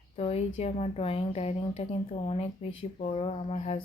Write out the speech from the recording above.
তো এই যে আমার ড্রয়িং ডাইনিংটা কিন্তু অনেক বেশি বড়। আমার।